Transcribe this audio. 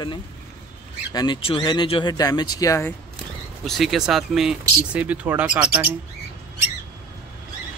यानी चूहे ने जो है डैमेज किया है। उसी के साथ में इसे भी थोड़ा काटा है।